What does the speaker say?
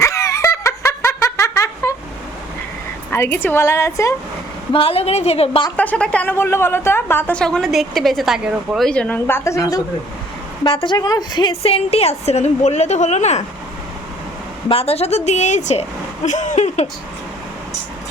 আর কিছু বলার আছে? ভালো করে ভেবে। বাতাসাটা কেন বললো বলো তো? বাতাসা ওখানে দেখতে পেয়েছে তাকের ওপর, ওই জন্য। বাতাসা কিন্তু, বাতাসার কোনো সেন্টই আসছে না, তুমি বললে তো হলো না। বাতাসা তো দিয়েইছে।